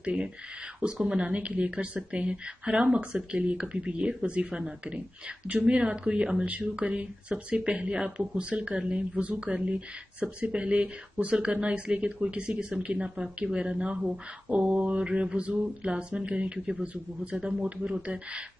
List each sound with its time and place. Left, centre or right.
0.0 s speech: right
5.7 s speech: right